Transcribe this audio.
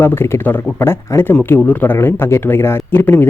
Cricket தொடர் உட்பட அனைத்து முக்கிய உள்ளூர் தொடர்களிலும் பங்கேற்று வருகிறார். இருப்பினும் இது